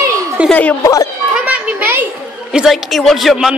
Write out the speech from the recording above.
Your butt. Come at me, mate. He's like, he wants your money.